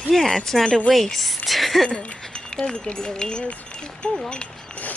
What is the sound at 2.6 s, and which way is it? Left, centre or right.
Speech, centre.